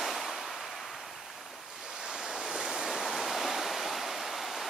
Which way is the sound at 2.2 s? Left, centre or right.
Right.